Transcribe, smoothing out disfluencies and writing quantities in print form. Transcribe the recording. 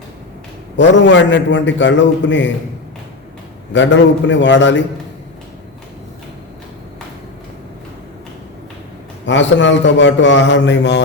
పూర్వం వాడినటువంటి కళ్ళ ఉప్పుని, గడ్డల ఉప్పుని వాడాలి. ఆసనాలతో పాటు ఆహార నియమావళి.